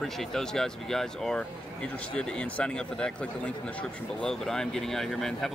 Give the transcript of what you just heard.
Appreciate those guys. If you guys are interested in signing up for that, click the link in the description below. But I am getting out of here, man. Have a